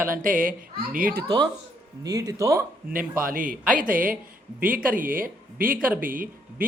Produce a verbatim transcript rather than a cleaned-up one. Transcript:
అంటే నీటితో నీటితో నింపాలి. అయితే beaker A, beaker B.